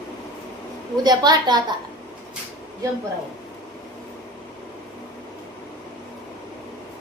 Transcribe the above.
उद्या पहाट आता जंपरावर.